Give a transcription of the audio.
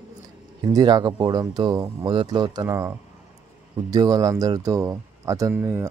హిందీ రాకపోవడంతో మొదట్లో తన ఉద్యోగులందరితో అతన్ని.